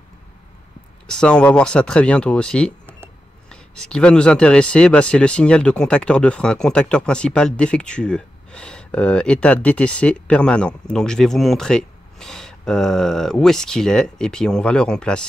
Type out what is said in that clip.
Ça, on va voir ça très bientôt aussi. Ce qui va nous intéresser, c'est le signal de contacteur de frein, contacteur principal défectueux, état DTC permanent. Donc je vais vous montrer où est-ce qu'il est, et puis on va le remplacer.